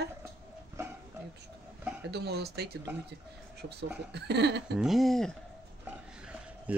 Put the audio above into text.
Я думала, вы стоите, дуете, чтоб сохло. Не.